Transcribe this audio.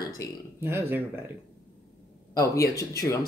No, that was everybody. Oh, yeah, true. I'm